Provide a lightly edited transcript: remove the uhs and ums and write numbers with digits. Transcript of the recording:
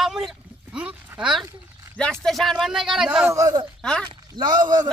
हं? हा? जास्त शहाणपण नाही करायचं. लाव बरं. हा? लाव बरं.